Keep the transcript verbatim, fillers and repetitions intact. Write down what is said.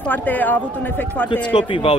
Foarte, a avut un efect foarte Câți copii v-au